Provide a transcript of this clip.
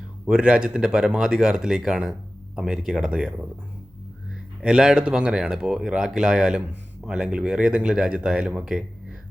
ഒരു രാജ്യത്തിന്റെ പരമാധികാരത്തിലേക്കാണ് അമേരിക്ക കടന്നു കയറുന്നത്. എല്ലായിടത്തും അങ്ങനെയാണ്. ഇപ്പോൾ ഇറാഖിലായാലും അല്ലെങ്കിൽ വേറെ ഏതെങ്കിലും രാജ്യത്തായാലും ഒക്കെ.